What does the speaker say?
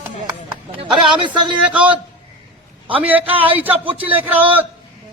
अरे, आम्ही सगळी एक आहोत. आम्ही एका आईच्या पोटची लेकर आहोत.